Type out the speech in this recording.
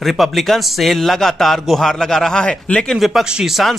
Republican से लगातार गुहार लगा रहा है, लेकिन विपक्षी सांसद।